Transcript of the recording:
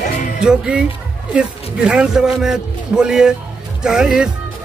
जो कि इस विधानसभा में बोलिए चाहे इस।